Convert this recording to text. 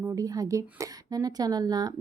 ನೋಡಿ. ಹಾಗೆ ನನ್ನ ಚಾನಲ್ನ.